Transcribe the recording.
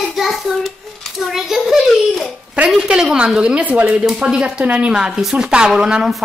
Prendi il telecomando che Mia si vuole vedere un po' di cartoni animati. Sul tavolo, non fa.